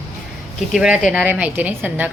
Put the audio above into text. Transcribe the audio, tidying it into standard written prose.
किती वेळात येणार आहे माहिती नाही. संध्याकाळ.